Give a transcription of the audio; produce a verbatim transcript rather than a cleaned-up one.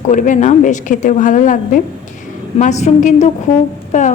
করবে না, বেশ খেতেও ভালো লাগবে। মাশরুম কিন্তু খুব।